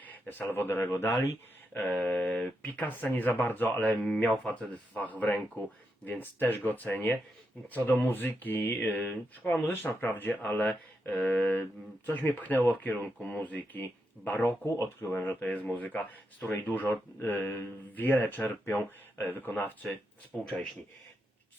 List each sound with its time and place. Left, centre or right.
0.0 s speech: left
2.0 s speech: centre
4.0 s speech: centre
4.9 s speech: left
14.3 s speech: left
15.2 s speech: left
20.3 s speech: centre